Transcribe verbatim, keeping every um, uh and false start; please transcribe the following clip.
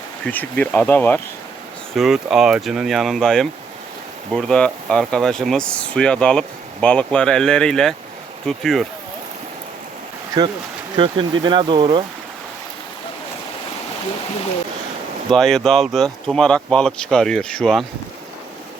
Küçük bir ada var. Söğüt ağacının yanındayım. Burada arkadaşımız suya dalıp balıkları elleriyle tutuyor. Kök, kökün dibine doğru dayı daldı. Tumarak balık çıkarıyor şu an.